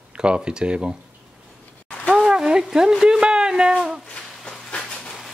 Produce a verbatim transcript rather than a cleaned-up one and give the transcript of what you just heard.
Coffee table. All right, gonna do mine now.